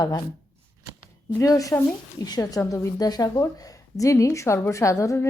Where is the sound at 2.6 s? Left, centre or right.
Left.